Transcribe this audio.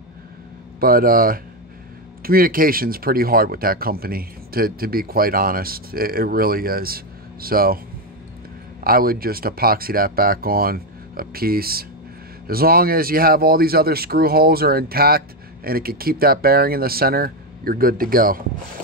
But communication's pretty hard with that company, to be quite honest. It really is. So I would just epoxy that back on a piece. As long as you have all these other screw holes are intact and it can keep that bearing in the center, you're good to go.